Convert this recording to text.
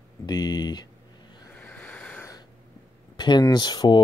The pins for